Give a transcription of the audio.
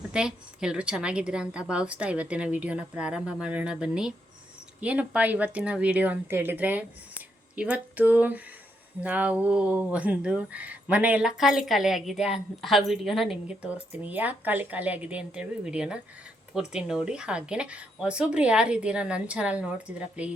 ಮತ್ತು ಎಲ್ಲರೂ ಚೆನ್ನಾಗಿದ್ದೀರಾ ಅಂತ ಭಾವಿಸ್ತಾ ಇವತ್ತಿನ ವಿಡಿಯೋನ ಪ್ರಾರಂಭ ಮಾಡೋಣ ಬನ್ನಿ. ಏನಪ್ಪ ಇವತ್ತಿನ ವಿಡಿಯೋ ಅಂತೇಳಿದರೆ, ಇವತ್ತು ನಾವು ಒಂದು ಮನೆಯೆಲ್ಲ ಖಾಲಿ ಖಾಲಿ ಆಗಿದೆ. ಆ ವಿಡಿಯೋನ ನಿಮಗೆ ತೋರಿಸ್ತೀನಿ. ಯಾಕೆ ಖಾಲಿ ಖಾಲಿ ಆಗಿದೆ ಅಂತೇಳಿ ವಿಡಿಯೋನ ಪೂರ್ತಿ ನೋಡಿ. ಹಾಗೆಯೇ ಹೊಸೊಬ್ರು ಯಾರಿದ್ದೀರಾ, ನನ್ನ ಚಾನಲ್ ನೋಡ್ತಿದ್ದೀರಾ, ಪ್ಲೀಸ್.